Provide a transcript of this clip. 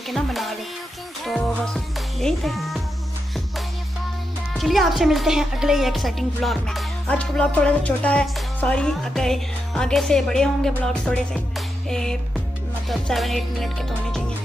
के ना बना लूँ। तो बस यही थे। चलिए आपसे मिलते हैं अगले ही एक्साइटिंग ब्लॉग में। आज का ब्लॉग थोड़ा सा छोटा है, सॉरी, आगे से बड़े होंगे ब्लॉग्स थोड़े से, मतलब 7-8 मिनट के तो होने चाहिए।